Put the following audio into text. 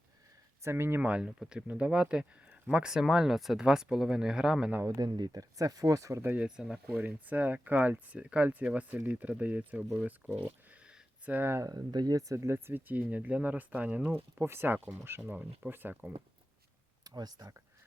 Це мінімально потрібно давати. Максимально це 2,5 грами на 1 літр. Це фосфор дається на корінь, це кальцієва селітра дається обов'язково. Це дається для цвітіння, для наростання. Ну, по всякому, шановні, по всякому. Ось так.